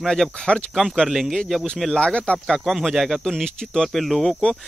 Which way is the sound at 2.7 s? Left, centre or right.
Centre.